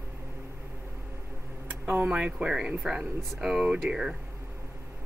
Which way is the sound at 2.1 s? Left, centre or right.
Centre.